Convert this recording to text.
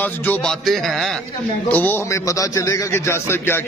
जो बातें हैं तो वो हमें पता चलेगा कि जज साहब क्या।